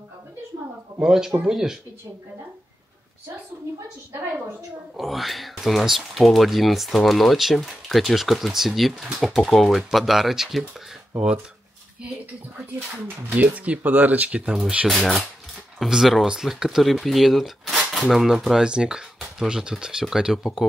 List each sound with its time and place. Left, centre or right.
1.0 s speech: centre
4.9 s speech: centre
13.4 s speech: centre
15.0 s speech: centre